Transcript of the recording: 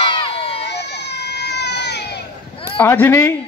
આજની.